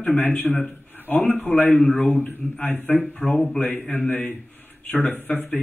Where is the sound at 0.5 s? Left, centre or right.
Centre.